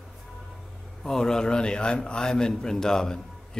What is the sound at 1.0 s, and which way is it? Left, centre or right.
A man's voice, centre.